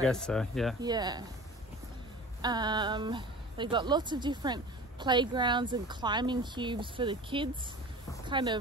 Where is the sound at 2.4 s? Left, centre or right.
Centre.